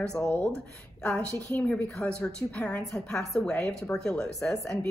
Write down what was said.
Years old. She came here because her two parents had passed away of tuberculosis, and